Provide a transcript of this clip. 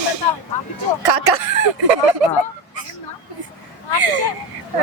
കാക്ക.